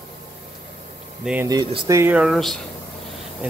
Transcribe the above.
Then did the stairs. And